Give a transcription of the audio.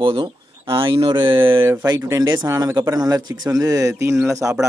போதும். இன்னொரு 5 to 10 days ஆனதுக்கப்புறம் நல்லா சிக்ஸ் வந்து தீனி நல்லா சாப்பிட.